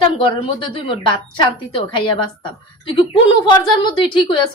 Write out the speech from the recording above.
ঘরের মধ্যে দুই মুঠ ভাত শান্তিতেও খাইয়া বাঁচতাম। তুই কি কোনো পর্যায়ের মধ্যেই ঠিক হইয়াছ?